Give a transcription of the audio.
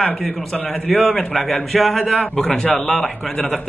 كذا يكون وصلنا لنهاية اليوم، يعطيكم العافية على المشاهدة. بكره ان شاء الله راح يكون عندنا تغطيه.